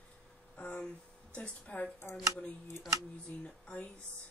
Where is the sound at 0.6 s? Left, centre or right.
Left.